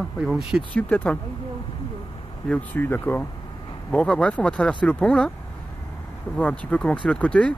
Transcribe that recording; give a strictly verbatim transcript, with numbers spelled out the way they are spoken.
Ils vont nous chier dessus peut-être. Hein. Il est au-dessus, d'accord. Bon, enfin bref, on va traverser le pont là. On va voir un petit peu comment c'est de l'autre côté.